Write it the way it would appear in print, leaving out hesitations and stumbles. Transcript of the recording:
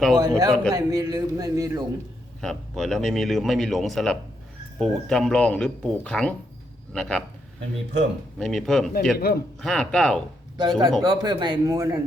ปล่อยแล้ว หมดก้อนกัน ไม่มีลืมไม่มีหลง ครับปล่อยแล้วไม่มีลืมไม่มีหลงสำหรับปู่จำลองหรือปู่ขังนะครับ ไม่มีเพิ่ม ไม่มีเพิ่ม ไม่มีเพิ่ม 759 แต่ 06 ตัวเพื่อไม่มูนั่น